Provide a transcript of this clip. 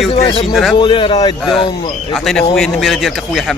130 درهم. راه يديهم. عطينا خويا النمرة ديالك أخويا حمد.